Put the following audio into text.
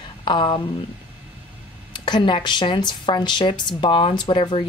Connections, friendships, bonds, whatever